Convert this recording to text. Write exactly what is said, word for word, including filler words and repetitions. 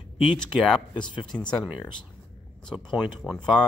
Each gap is fifteen centimeters. So zero point one five.